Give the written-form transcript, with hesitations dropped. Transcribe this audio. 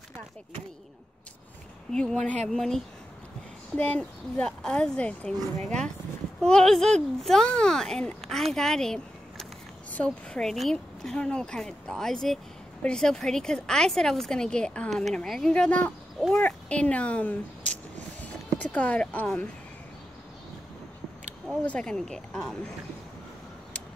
I got fake money, you know. You want to have money. Then the other thing that I got was a doll, and I got it so pretty. I don't know what kind of doll is it, but it's so pretty because I said I was gonna get an American Girl doll or in what's it called? What was I gonna get?